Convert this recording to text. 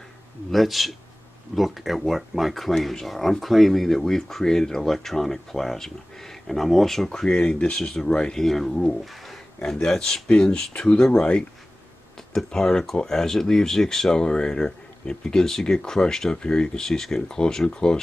Let's look at what my claims are. I'm claiming that we've created electronic plasma, and I'm also creating, this is the right-hand rule, and that spins to the right, the particle as it leaves the accelerator. It begins to get crushed up here. You can see it's getting closer and closer.